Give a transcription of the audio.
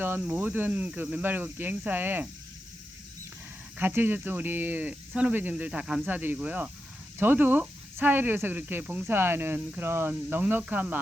모든 그 맨발 걷기 행사에 같이 해주셨던 우리 선후배님들 다 감사드리고요. 저도 사회를 위해서 그렇게 봉사하는 그런 넉넉한